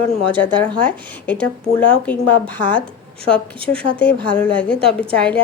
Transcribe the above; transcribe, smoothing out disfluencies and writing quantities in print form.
মজাদার হয়। এটা পোলাও কিংবা ভাত সব কিছুর সাথেই ভালো লাগে। তবে চাইলে।